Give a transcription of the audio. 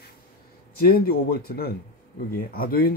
GND 5V는 여기 아두이노.